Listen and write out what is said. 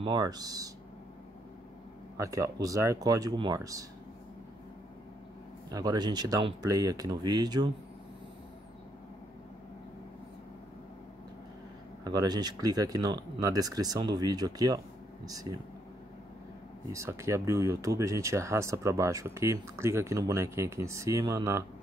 Morse. Aqui, ó, usar código Morse. Agora a gente dá um play aqui no vídeo. Agora a gente clica aqui na descrição do vídeo aqui, ó, em cima. Isso aqui abriu o YouTube, a gente arrasta para baixo aqui, clica aqui no bonequinho aqui em cima, na